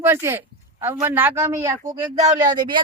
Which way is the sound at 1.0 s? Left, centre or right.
Centre.